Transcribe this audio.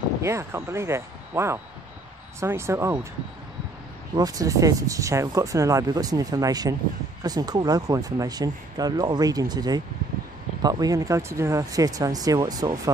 Yeah, I can't believe it. Wow. Something so old. We're off to the theatre to check. We've got from the library, we've got some information, got some cool local information, got a lot of reading to do. But we're going to go to the theatre and see what sort of